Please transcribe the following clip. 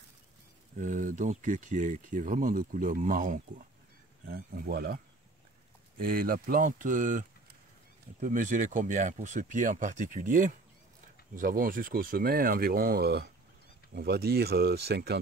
Donc qui est vraiment de couleur marron, quoi. Hein, on voit là. Et la plante peut mesurer combien? Pour ce pied en particulier, nous avons jusqu'au sommet environ, on va dire, 50